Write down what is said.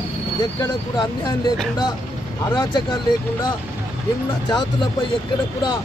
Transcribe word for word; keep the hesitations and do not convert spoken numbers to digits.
ఎక్కడ కూడా అన్యాయం లేకుండా, అరాచకాలు లేకుండా, నిమ్న జాతులపై ఎక్కడ కూడా.